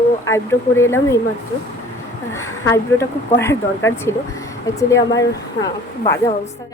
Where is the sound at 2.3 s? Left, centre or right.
Centre.